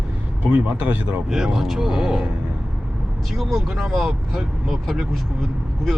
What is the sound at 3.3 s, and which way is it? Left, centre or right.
Speech, centre.